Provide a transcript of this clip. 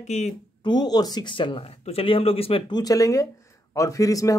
कि 2 और 6 चलना है। तो चलिए हम लोग इसमें 2 चलेंगे और फिर इसमें हम।